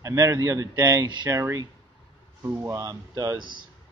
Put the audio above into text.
I met her the other day, Sherry, who does